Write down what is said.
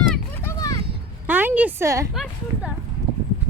Burada var. Hangisi? Bak burada.